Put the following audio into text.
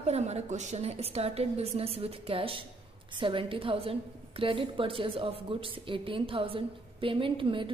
पर हमारा question है, started business with cash 70,000, credit purchase of goods 18,000, payment made।